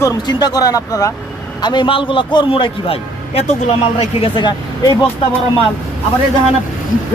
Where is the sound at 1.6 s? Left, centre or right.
Left.